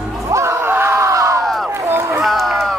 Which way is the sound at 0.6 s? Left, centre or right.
Right.